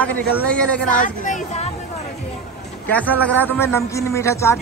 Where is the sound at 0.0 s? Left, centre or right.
Centre.